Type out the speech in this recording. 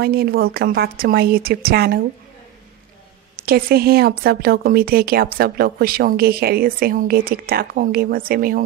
And welcome back to my YouTube channel. कैसे हैं आप सब लोग? उम्मीद है कि आप सब लोग खुश होंगे, खैरियत से होंगे, ठीक ठाक होंगे, मज़े में होंगे।